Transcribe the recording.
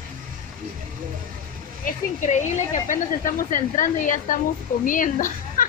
Es increíble que apenas estamos entrando y ya estamos comiendo.